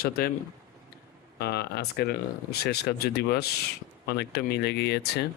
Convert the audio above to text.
সাথে আজকের শেষ কার্য দিবস অনেকটা মিলে গিয়েছে।